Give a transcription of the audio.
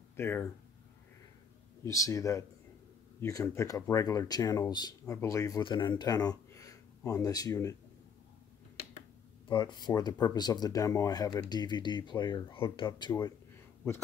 There you see that you can pick up regular channels, I believe, with an antenna on this unit. But for the purpose of the demo, I have a DVD player hooked up to it with